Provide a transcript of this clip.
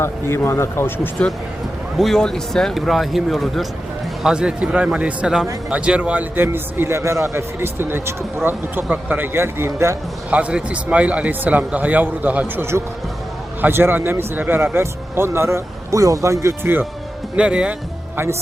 İmana kavuşmuştur. Bu yol ise İbrahim yoludur. Hazreti İbrahim Aleyhisselam Hacer validemiz ile beraber Filistin'den çıkıp bu topraklara geldiğinde Hazreti İsmail Aleyhisselam daha yavru, daha çocuk, Hacer annemiz ile beraber onları bu yoldan götürüyor. Nereye? Hani.